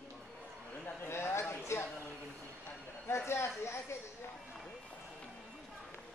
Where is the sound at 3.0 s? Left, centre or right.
Left.